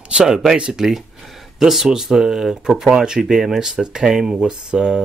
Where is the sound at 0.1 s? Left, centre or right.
Centre.